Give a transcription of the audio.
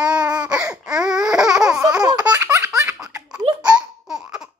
Asa ka? Hala.